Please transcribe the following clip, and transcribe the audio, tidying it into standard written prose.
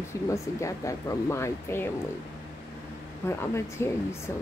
She must have got that from my family. But I'm going to tell you something.